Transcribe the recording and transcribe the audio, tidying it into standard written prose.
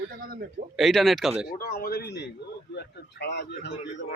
এইটা নেট কাদের? ওটা আমাদেরই নেই, ও দু একটা ছাড়া আছে এখানে।